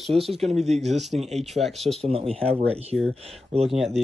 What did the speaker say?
So this is going to be the existing HVAC system that we have right here. We're looking at the